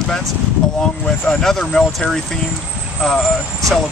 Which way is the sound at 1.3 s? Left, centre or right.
Centre.